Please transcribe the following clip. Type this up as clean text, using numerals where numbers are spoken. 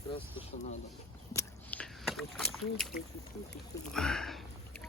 Якраз то, що надо. По чуть-чуть, по чуть-чуть, і все буде.